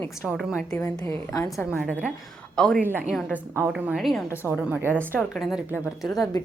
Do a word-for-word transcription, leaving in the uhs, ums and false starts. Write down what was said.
Next order ಮಾಡ್ತೀವಿ ಅಂತ ಹೇಳಿ ಆನ್ಸರ್ ಮಾಡಿದ್ರೆ, ಅವರಿಲ್ಲ, ಇನ್ನೊಂದು ಡ್ರೆಸ್ ಆರ್ಡ್ರ್ ಮಾಡಿ, ಇನ್ನೊಂದು ಡ್ರೆಸ್ ಆರ್ಡ್ರ್ ಮಾಡಿ, ಅದಷ್ಟೇ ಅವ್ರ ಕಡೆಯಿಂದ ರಿಪ್ಲೈ ಬರ್ತಿರೋದು. ಅದು ಬಿಟ್ಟು.